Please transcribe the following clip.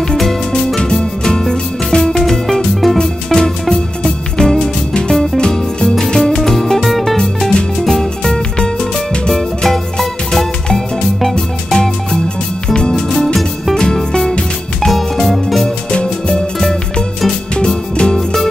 (no speech)